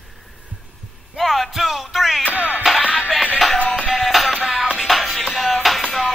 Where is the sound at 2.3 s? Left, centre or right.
Right.